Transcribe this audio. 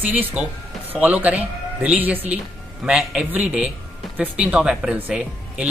Series को follow करें religiously. मैं every day 15 of April से